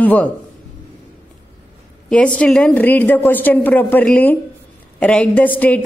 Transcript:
Homework. Yes, children, read the question properly. Write the statement.